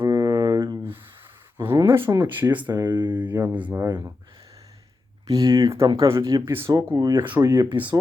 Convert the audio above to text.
Головне, що воно чисте, я не знаю. Ну. І там кажуть, є пісок, якщо є пісок.